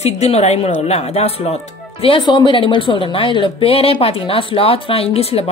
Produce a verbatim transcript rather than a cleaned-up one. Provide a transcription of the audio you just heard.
சித்துன்னு ஒரு அனிமல் வரும்ல, அதான் ஸ்லாத். இதே சோம்பேறி அனிமல் சொல்கிறேன்னா இதோட பேரே பார்த்தீங்கன்னா ஸ்லாத்னா இங்கிலீஷில்.